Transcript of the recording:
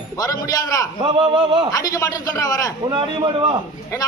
வர முடியாதுடா. வா வா வா வா. அடிக்க மாட்டேன்னு சொல்றேன், வரேன். உன்னை அடிக்க மாட்டேன், வா. என்ன?